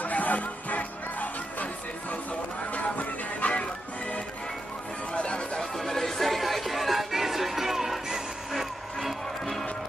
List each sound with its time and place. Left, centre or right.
0.0 s music: left
5.1 s chatter: left
5.6 s music: centre